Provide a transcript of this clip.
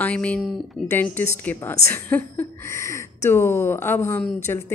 I mean dentist के पास। तो अब हम चलते।